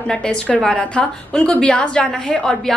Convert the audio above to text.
अपना टेस्ट करवाना था, उनको ब्यास जाना है और ब्यास।